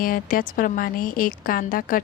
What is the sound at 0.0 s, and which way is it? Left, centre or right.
Speech, left.